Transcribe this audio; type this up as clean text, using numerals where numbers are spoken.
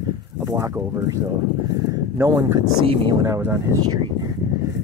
A block over, so no one could see me when I was on his street.